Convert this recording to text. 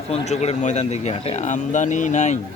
পঞ্চগড়ের ময়দানদিঘি হাটে আমদানি নাই।